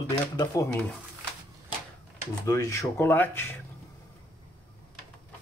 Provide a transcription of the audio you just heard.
Dentro da forminha. Os dois de chocolate.